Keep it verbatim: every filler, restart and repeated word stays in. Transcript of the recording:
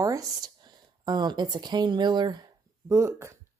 Forest. Um, it's a Kane Miller book.